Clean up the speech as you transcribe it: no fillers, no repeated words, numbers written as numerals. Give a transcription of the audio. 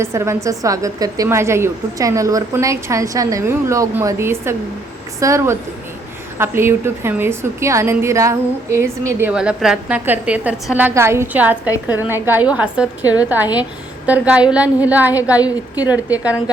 सर्वांचं स्वागत करते माझ्या यूट्यूब चॅनलवर पुन्हा एक छानशा नवीन व्लॉगमध्ये. सर्व तुम्ही आपली यूट्यूब फॅमिली सुखी आनंदी राहू हेच मी देवाला प्रार्थना करते. तर चला, गायूचे आज काही खरं नाही. गायू हसत खेळत आहे, तर गायूला नेलं आहे. गायू इतकी रडते कारण.